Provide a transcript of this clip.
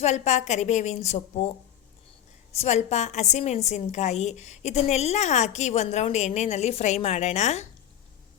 ಸ್ವಲ್ಪ ಕರಿಬೇವಿನ ಸೊಪ್ಪು, ಸ್ವಲ್ಪ ಹಸಿಮೆಣಸಿನ್ಕಾಯಿ, ಇದನ್ನೆಲ್ಲ ಹಾಕಿ ಒಂದು ರೌಂಡ್ ಎಣ್ಣೆಯಲ್ಲಿ ಫ್ರೈ ಮಾಡೋಣ.